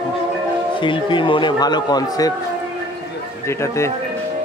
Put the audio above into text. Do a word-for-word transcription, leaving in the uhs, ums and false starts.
শিল্পীর মনে ভালো কনসেপ্ট, যেটাতে।